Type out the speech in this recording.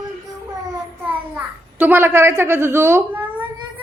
तुम्हाला करायचा का जुजू?